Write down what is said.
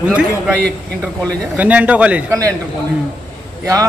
लड़कियों का ये इंटर कॉलेज है, कन्या इंटर कॉलेज। कन्या इंटर कॉलेज। यहाँ।